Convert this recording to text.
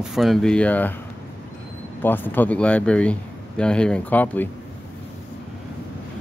In front of the Boston Public Library down here in Copley.